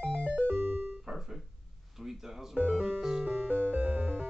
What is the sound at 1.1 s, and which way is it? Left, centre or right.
Music, centre.